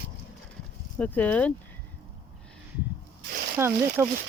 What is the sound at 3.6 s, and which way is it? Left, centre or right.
Speech, centre.